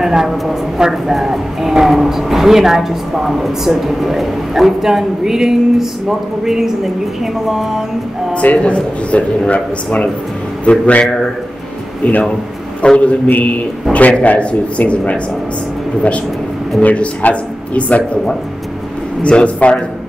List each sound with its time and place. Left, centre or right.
0.0 s speech: centre
8.4 s speech: left
10.6 s a man's voice: left
16.8 s speech: left
19.2 s speech: left